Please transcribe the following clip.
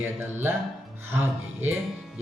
ಒಳ್ಳೆಯದಲ್ಲ. ಹಾಗೆಯೇ.